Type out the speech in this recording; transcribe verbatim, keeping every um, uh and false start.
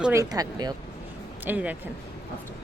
করেই থাকবে। এই দেখেন।